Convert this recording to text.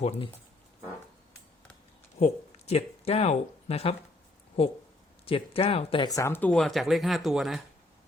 ผลนี่679นะครับ679แตก3ตัวจากเลข5ตัวนะ